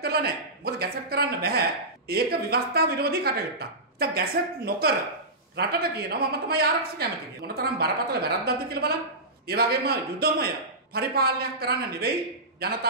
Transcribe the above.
කරලා නැහැ. මොකද ගැසට් කරන්න බෑ. ඒක ව්‍යවස්ථා විරෝධී කටයුත්තක්. ඉතින් ගැසට් නොකර රටට කියනවා මම තමයි ආරක්ෂක ඇමති කියලා. මොනතරම් බරපතල වැරද්දක්ද කියලා බලන්න. ඒ වගේම යුදමය පරිපාලනයක් කරන්න නෙවෙයි ජනතාව.